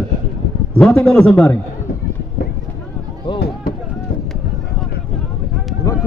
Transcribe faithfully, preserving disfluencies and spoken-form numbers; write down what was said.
Zotingni olasan baring.